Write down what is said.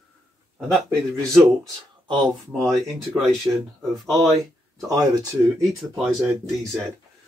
And that'd be the result of my integration of I to I over 2 e to the pi z dz.